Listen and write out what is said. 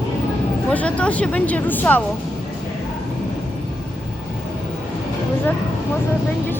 Może to się będzie ruszało. Może będzie.